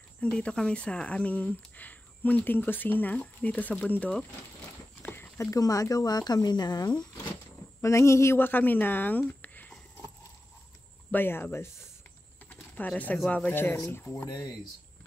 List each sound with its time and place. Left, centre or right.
0.2 s speech: centre
5.0 s a sound: left
5.4 s speech: left
7.8 s speech: left
9.4 s a sound: left
11.1 s speech: left
12.4 s a sound: centre
13.5 s speech: left
14.2 s speech: left